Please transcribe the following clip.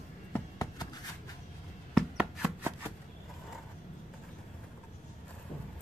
(no speech)